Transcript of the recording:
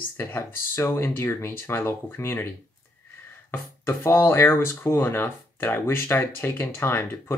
That have so endeared me to my local community. The fall air was cool enough that I wished I had taken time to put